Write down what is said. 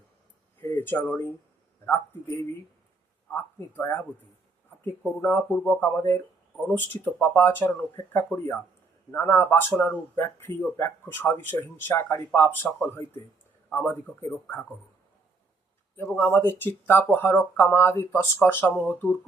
হে জননী রাত্রিদেবী, আপনি দয়াবতী, আপনি করুণাপূর্বক আমাদের অনুষ্ঠিত পাপাচরণ উপেক্ষা করিয়া নানা বাসনারূপ ব্যাঘ্রী ও ব্যাঘ্র সদৃশ হিংসাকারী পাপ সকল হইতে আমাদিগকে রক্ষা করুন এবং আমাদের চিত্তাপহারক কামাদি তস্কর সমূহ দূর।